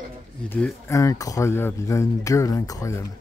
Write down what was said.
Il est incroyable, il a une gueule incroyable.